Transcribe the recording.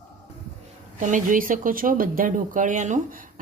તમે જોઈ શકો છો બધા ઢોકળિયાનો.